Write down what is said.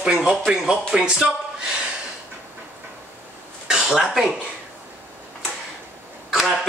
Hopping, hopping, hopping, stop. Clapping. Clapping.